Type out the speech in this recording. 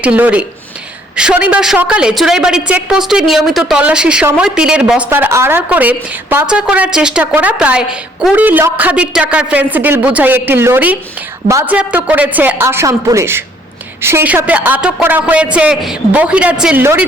একটি লরি। শনিবার সকালে চুরাইবাড়ি চেকপোস্টে নিয়মিত তল্লাশির সময় তিলের বস্তার আড়াল করে পাচার করার চেষ্টা করা প্রায় 20 লক্ষাধিক টাকার ফেন্সিডিল বোঝাই একটি লরি বাজেয়াপ্ত করেছে আসাম পুলিশ। সেই সাথে আটক করা হয়েছে বহিরাজ্যের লরি।